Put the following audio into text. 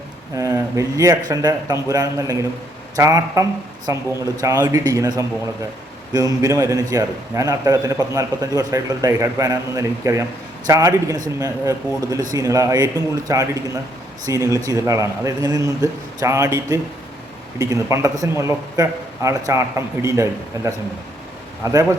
വലിയ ആക്ഷന്റെ തമ്പുരാനെന്നല്ലെങ്കിലും ചാട്ടം സംഭവങ്ങൾ, ചാടിടിക്കുന്ന സംഭവങ്ങളൊക്കെ ഗംഭീരമായിട്ട് തന്നെ ചെയ്യാറ്. ഞാൻ അദ്ദേഹത്തിന്റെ 10-45 വർഷമായിട്ടുള്ള ഒരു ഡൈഹാർഡ് ഫാനാണെന്ന നിലയിൽ എനിക്കറിയാം, ചാടിയിടിക്കുന്ന സിനിമ കൂടുതൽ സീനുകൾ, ഏറ്റവും കൂടുതൽ ചാടിയിടിക്കുന്ന സീനുകൾ ചെയ്തിട്ടുള്ള ആളാണ്. അതായത് ഇങ്ങനെ നിന്നിട്ട് ചാടിയിട്ട് ഇടിക്കുന്നത്. പണ്ടത്തെ സിനിമകളിലൊക്കെ ആളെ ചാട്ടം ഇടിയുണ്ടായിരിക്കും എല്ലാ സിനിമകളും. അതേപോലെ.